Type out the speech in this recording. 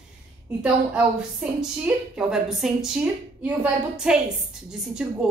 Então, é o sentir, que é o verbo sentir, e o verbo taste, de sentir gosto.